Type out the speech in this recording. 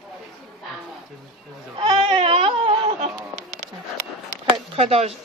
哎呀，快到。